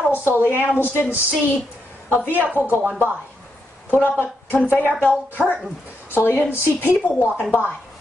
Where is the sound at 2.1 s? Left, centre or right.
Left.